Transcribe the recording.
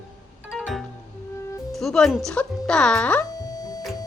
두 번 쳤다.